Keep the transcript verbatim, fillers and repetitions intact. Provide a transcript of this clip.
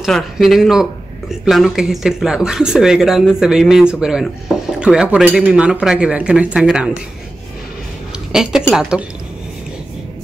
Miren lo plano que es este plato. Bueno, se ve grande, se ve inmenso, pero bueno, lo voy a poner en mi mano para que vean que no es tan grande. Este plato.